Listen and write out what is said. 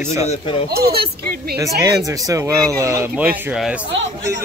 Oh, that scared me. His hands are so well moisturized.